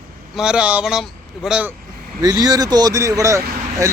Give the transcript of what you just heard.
മാരാവണം ഇവിടെ വലിയൊരു തോതിൽ ഇവിടെ.